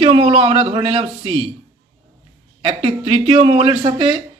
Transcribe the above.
মৌল আমরা ধরে নিলাম সি। একটি তৃতীয় মৌলের সাথে।